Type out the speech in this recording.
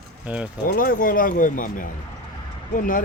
Evet abi. Kolay kolay koymam yani. Bunlar.